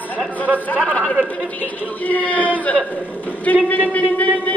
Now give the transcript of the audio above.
Sentence of 752 years. Ding, ding, ding, ding, ding.